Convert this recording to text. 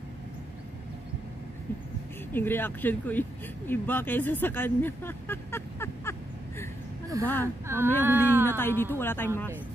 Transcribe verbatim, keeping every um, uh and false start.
Yung reaction ko iba kaysa sa kanya. Ano ba? Mamaya hulihin na tayo dito. Wala tayong mga